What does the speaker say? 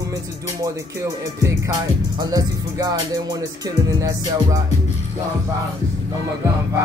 Human to do more than kill and pick cotton. Unless you forgotten, then one is killing in that cell rotten. Gun violence, no more gun violence.